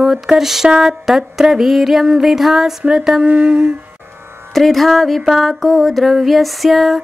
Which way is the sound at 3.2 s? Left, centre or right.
Right.